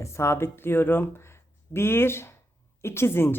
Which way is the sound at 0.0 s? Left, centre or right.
Left.